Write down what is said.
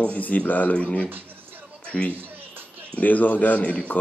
Visibles à l'œil nu, puis des organes et du corps.